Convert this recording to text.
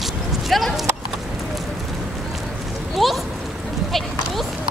Galop. Los. Hey, los.